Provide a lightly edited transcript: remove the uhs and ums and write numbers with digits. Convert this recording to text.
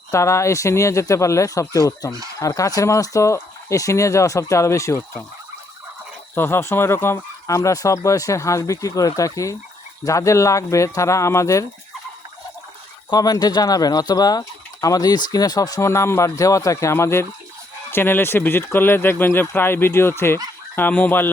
তারা এসে নিয়ে যেতে পারলে সবচেয়ে উত্তম। আর কাছের মানুষ তো এসে নিয়ে যাওয়া সবচেয়ে আরও বেশি উত্তম। তো সবসময় এরকম আমরা সব বয়সের হাঁস বিক্রি করে থাকি। যাদের লাগবে তারা আমাদের কমেন্টে জানাবেন, অথবা আমাদের স্ক্রিনে সবসময় নাম্বার দেওয়া থাকে। আমাদের চ্যানেলে এসে ভিজিট করলে দেখবেন যে প্রায় ভিডিওতে মোবাইল।